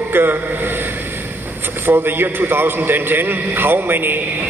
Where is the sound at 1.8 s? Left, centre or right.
Right.